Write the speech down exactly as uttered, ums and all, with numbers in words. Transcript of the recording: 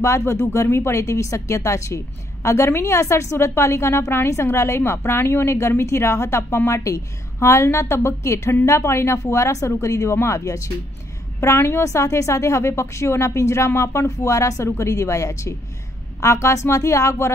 બાદ વધુ ગરમી પડે તેવી શક્યતા છે. આ ગરમીની અસર સુરત પાલિકાના પ્રાણી સંગ્રહાલયમાં પ્રાણીઓને ગરમીથી રાહત આપવા માટે હાલના તબક્કે ઠંડા પાણીના ફુવારા શરૂ કરી દેવામાં આવ્યા છે. પ્રાણીઓ સાથે સાથે હવે પક્ષીઓના પિંજરામાં પણ ફુવારા શરૂ કરી દેવાયા છે. આકાશમાંથી આગ.